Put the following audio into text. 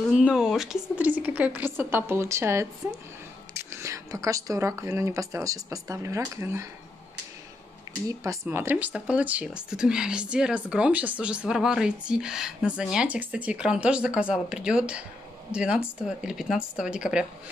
Ножки, смотрите, какая красота получается. Пока что раковину не поставила. Сейчас поставлю раковину. И посмотрим, что получилось. Тут у меня везде разгром. Сейчас уже с Варварой идти на занятия. Кстати, экран тоже заказала. Придет 12 или 15 декабря.